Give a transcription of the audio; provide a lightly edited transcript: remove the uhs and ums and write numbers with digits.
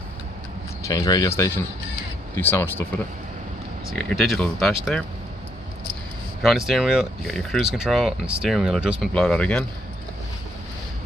Change radio station, do so much stuff with it. So you got your digital dash there. Behind the steering wheel, you got your cruise control and steering wheel adjustment below that again.